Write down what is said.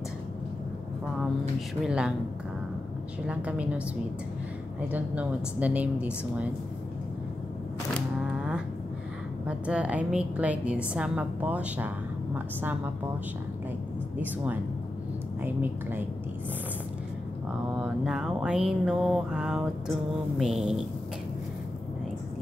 From Sri Lanka. Sri Lanka menu sweet. I don't know what's the name this one. But I make like this samaposha, like this one. I make like this. Now I know how to make like